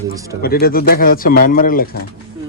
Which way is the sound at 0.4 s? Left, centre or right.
Left.